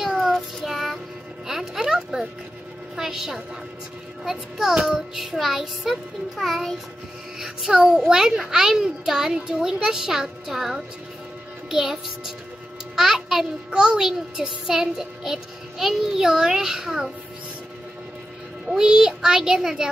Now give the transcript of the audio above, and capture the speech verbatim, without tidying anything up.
Yeah, and a notebook for shout out. Let's go try something, guys. So when I'm done doing the shout out gifts, I am going to send it in your house. We are gonna